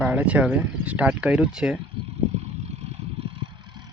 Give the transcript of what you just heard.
પાડે છે, હવે સ્ટાર્ટ કર્યું જ છે.